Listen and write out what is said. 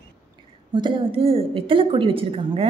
முதல்ல வந்து வெத்தலை கொடி வச்சுருக்காங்க.